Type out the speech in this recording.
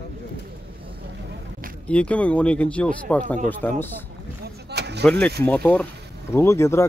2012 yil Sparkdan ko'rsatamiz. Birlik motor, ruli gidro.